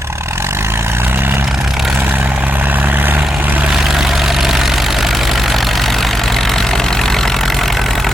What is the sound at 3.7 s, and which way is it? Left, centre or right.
Vehicle, centre.